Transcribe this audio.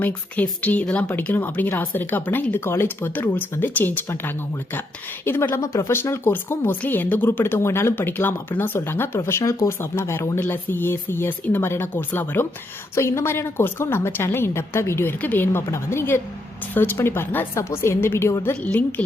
History இதெல்லாம் படிக்கணும் அப்படிங்கிற ஆசை இருக்குது அப்படின்னா இந்த காலேஜ் பொறுத்து ரூல்ஸ் வந்து சேஞ்ச் பண்ணுறாங்க உங்களுக்கு. இது மட்டும் இல்லாமல் ப்ரொஃபஷனல் கோர்ஸ்க்கும் மோஸ்ட்லி எந்த குரூப் எடுத்தவங்க வேணாலும் படிக்கலாம் அப்படின்னு தான் சொல்கிறாங்க. ப்ரொஃபஷனல் கோர்ஸ் அப்படின்னா வேற ஒன்றும் இல்லை, சிஏ, சிஎஸ் இந்த மாதிரியான கோர்ஸ்லாம் வரும். ஸோ இந்த மாதிரியான கோர்ஸ்க்கும் நம்ம சேனலில் இன்டெப்த்தாக வீடியோ இருக்குது. வேணும் அப்படின்னா வந்து நீங்கள் சர்ச் பண்ணி பாருங்கள். சப்போஸ் எந்த வீடியோவோட லிங்க்.